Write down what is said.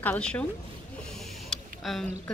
Calcium.